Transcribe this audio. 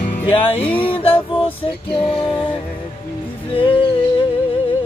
Que ainda você quer viver.